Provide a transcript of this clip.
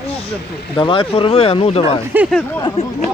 Давай порви, а ну давай.